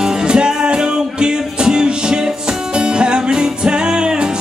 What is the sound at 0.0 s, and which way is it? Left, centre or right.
Music, right.